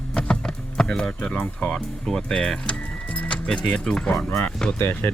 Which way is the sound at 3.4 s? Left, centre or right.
Centre.